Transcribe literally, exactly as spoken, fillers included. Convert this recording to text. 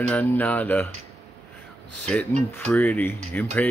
Nada. Sitting pretty in